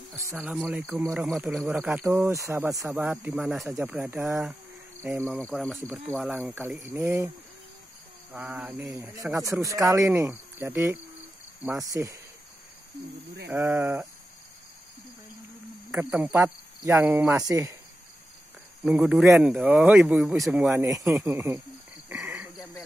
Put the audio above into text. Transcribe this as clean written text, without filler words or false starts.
Assalamualaikum warahmatullahi wabarakatuh. Sahabat-sahabat di mana saja berada. Nih Mamang Kura masih bertualang kali ini. Wah, ini sangat seru sekali nih. Jadi masih ke tempat yang masih nunggu durian tuh ibu-ibu semua nih.